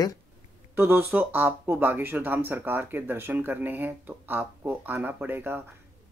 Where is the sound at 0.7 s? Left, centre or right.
Right.